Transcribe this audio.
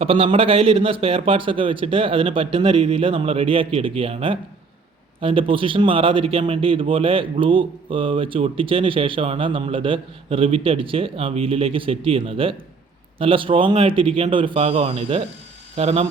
അപ്പം നമ്മുടെ കയ്യിലിരുന്ന സ്പെയർ പാർട്സ് ഒക്കെ വെച്ചിട്ട് അതിന് പറ്റുന്ന രീതിയിൽ നമ്മൾ റെഡിയാക്കി എടുക്കുകയാണ്. അതിന്റെ പൊസിഷൻ മാറാതിരിക്കാൻ വേണ്ടി ഇതുപോലെ ഗ്ലൂ വെച്ച് ഒട്ടിച്ചതിന് ശേഷമാണ് നമ്മളത് റിവിറ്റ് അടിച്ച് ആ വീലിലേക്ക് സെറ്റ് ചെയ്യുന്നത്. നല്ല സ്ട്രോങ് ആയിട്ടിരിക്കേണ്ട ഒരു ഭാഗമാണിത്. കാരണം